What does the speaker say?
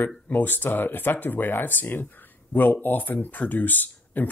Most effective way I've seen, will often produce